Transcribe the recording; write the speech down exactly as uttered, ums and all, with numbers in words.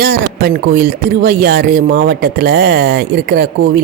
ஐயாரப்பன் கோயில் திருவையாறு மாவட்டத்தில் இருக்கிற கோவில்.